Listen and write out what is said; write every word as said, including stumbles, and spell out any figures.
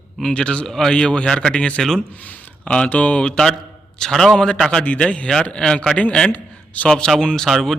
যেটা ইয়ে হেয়ার কাটিংয়ের সেলুন। তো তার ছাড়াও আমাদের টাকা দিয়ে দেয় hair cutting and সব সাবুন সার্ভ।